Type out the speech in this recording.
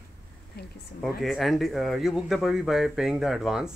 Thank you so much. Okay, and you book the puppy by paying the advance.